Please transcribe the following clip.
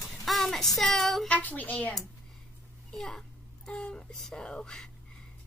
So. Actually, AM. Yeah. So.